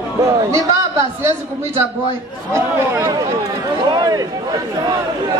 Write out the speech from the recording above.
Ni baba, siwezi kumwita boy.